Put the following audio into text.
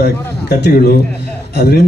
ಕಥೆಗಳು. ಅದರಿಂದ.